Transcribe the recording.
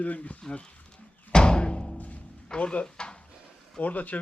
Gitsinler. Orada.